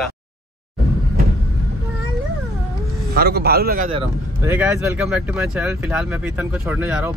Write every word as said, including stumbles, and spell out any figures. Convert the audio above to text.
हाँ को भालू लगा दे रहा हूँ। तो hey guys, welcome back to my channel. फिलहाल मैं अभी ईथन को छोड़ने जा रहा हूँ।